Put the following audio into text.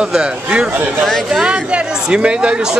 Love that. Beautiful. Thank you. God, that is You made that yourself?